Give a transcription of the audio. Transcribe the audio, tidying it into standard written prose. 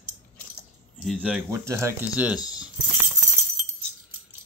He's like, what the heck is this?